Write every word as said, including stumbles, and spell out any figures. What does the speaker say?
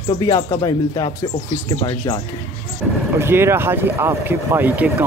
तो भी आपका भाई मिलता है आपसे ऑफिस के बाहर जाके। और ये रहा जी आपके भाई के गाँव।